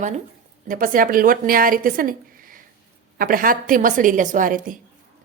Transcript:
ને પછી આપણે લોટને આ રીતે છે ને આપણે હાથથી મસળી લેશું આ રીતે.